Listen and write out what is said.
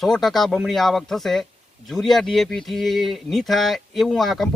100% બમણી આવક થશે. યુરિયા ડીએપીથી નહીં થાય એવું આ.